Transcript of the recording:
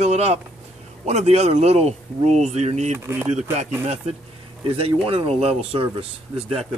Fill it up. One of the other little rules that you need when you do the Kracke method is that you want it on a level surface. This deck that